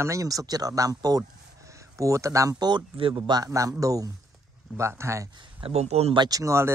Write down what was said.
នេះខ្ញុំសុខចិត្តអត់ដាំពោត ព្រោះទៅដាំពោតវាពិបាកដាំដូង ពិបាកថែ ហើយបងប្អូនមិនបាច់ឆ្ងល់ទេ។